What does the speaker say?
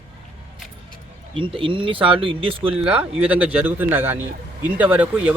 ఇన్నిసార్లు ఇన్ని స్కూల్లో ఈ విధంగా జరుగుతున్నా కానీ ఇంతవరకు.